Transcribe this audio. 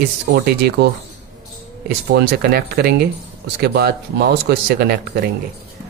इस OTG को इस फ़ोन से कनेक्ट करेंगे, उसके बाद माउस को इससे कनेक्ट करेंगे।